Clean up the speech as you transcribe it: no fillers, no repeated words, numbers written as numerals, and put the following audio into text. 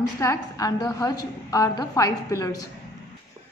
Tax and the Hajj are the five pillars.